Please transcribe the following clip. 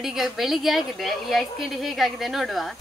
ಈಗ ಬೆಳಿಗ್ಗೆ ಆಗಿದೆ, ಈ ಐಸ್ ಕ್ಯಾಂಡಿ ಹೇಗಾಗಿದೆ ನೋಡುವ.